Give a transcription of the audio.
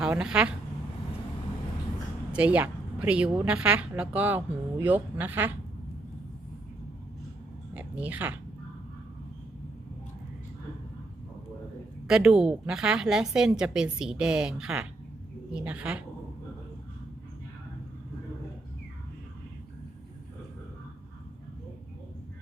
เขานะคะ จะหยักพริ้วนะคะ แล้วก็หูยกนะคะ แบบนี้ค่ะ กระดูกนะคะ และเส้นจะเป็นสีแดงค่ะ นี่นะคะ